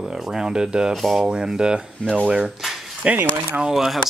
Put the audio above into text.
With a rounded ball end mill there. Anyway, I'll have